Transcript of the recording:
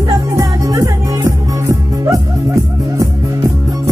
감사합니다. 신도사님.